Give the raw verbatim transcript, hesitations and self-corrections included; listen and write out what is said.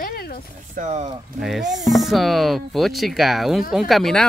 Eso. Eso, puchica. Un, un caminado.